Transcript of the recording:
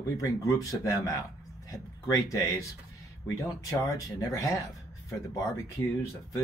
We bring groups of them out. Have great days. We don't charge and never have for the barbecues, the food.